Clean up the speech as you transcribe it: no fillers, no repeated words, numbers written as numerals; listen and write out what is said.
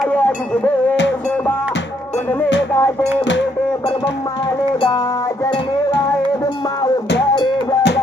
दिसते शोभा, पुंडलिकाचे भेटे परब्रह्माले गा, चरणे वाये ब्रह्मा उद्धरे जगा.